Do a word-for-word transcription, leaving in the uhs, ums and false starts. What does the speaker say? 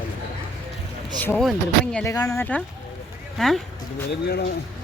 Show, എന്തൊരു ഭംഗിയല്ലേ കാണുന്നേട്ടാ. ഏ? ഇതുപോലെ തന്നെയാണ്.